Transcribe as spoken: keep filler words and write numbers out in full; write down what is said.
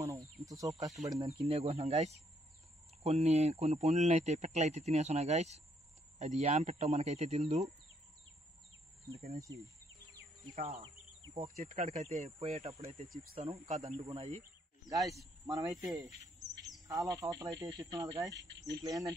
మనం ఇంత సోపు కష్టపడింది దానికి ఇన్నే కొంటున్నాం గాయస్. కొన్ని కొన్ని పండ్లను అయితే పిట్టలు అయితే తినేస్తున్నాయి గాయస్. అది ఏం పిట్ట మనకైతే తెలియదు. అందుకనేసి ఇంకా ఇంకొక చెట్టు కాడికైతే పోయేటప్పుడు అయితే చూపిస్తాను. ఇంకా దండుకున్నాయి గాయస్. మనమైతే కాలువ కవతలు అయితే చెట్టు ఉన్నది గాయస్. దీంట్లో ఏంటంటే.